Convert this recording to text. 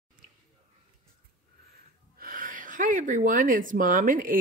Hi everyone, it's Mom and